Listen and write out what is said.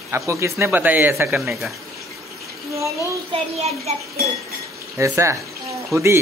आपको किसने बताया ऐसा करने का? मैंने ही कर लिया जाते। ऐसा? खुद ही?